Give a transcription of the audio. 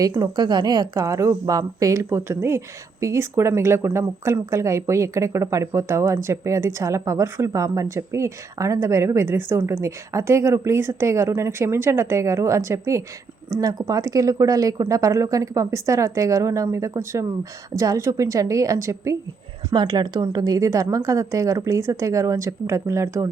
Break నొక్కగానే ఆ car bomb పేలిపోతుంది. Piece కూడా మిగలకుండా ముక్కలు ముక్కలుగా అయిపోయి ఎక్కడెక్కడ పడిపోతావు అని చెప్పి, అది చాలా పవర్ఫుల్ బాంబ్ అని చెప్పి ఆనందభైరవి బెదిరిస్తూ ఉంటుంది. అత్తయ్య గారు ప్లీజ్ అత్తయ్య గారు, నన్ను క్షమించండి అత్తయ్య గారు అని చెప్పి, నాకు 25 ఏళ్ళు కూడా లేకుండా పరలోకానికి పంపిస్తారా అత్తయ్య గారు, నా మీద కొంచెం జాలి చూపించండి అని చెప్పి మాట్లాడుతూ ఉంటుంది. ఇది ధర్మం కాదు అత్తయ్య గారు, ప్లీజ్ అత్తయ్య గారు అని చెప్పి బ్రతిమలాడుతూ ఉంటుంది.